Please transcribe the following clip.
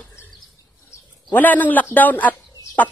Wala nang lockdown at